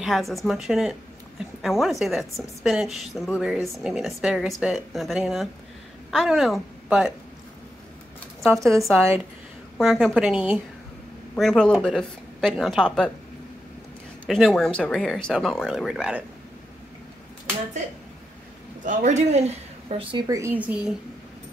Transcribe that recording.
Has as much in it. I want to say that's some spinach, some blueberries, maybe an asparagus bit, and a banana. I don't know, but it's off to the side. We're not going to put any, we're going to put a little bit of bedding on top, but there's no worms over here, so I'm not really worried about it. And that's it. That's all we're doing for super easy.